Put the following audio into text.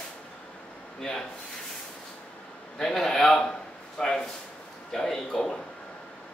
Nha. Thấy nó hệ không? Xoay trở lại cũ này.